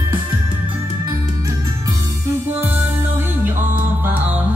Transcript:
Qua lối nhỏ vào.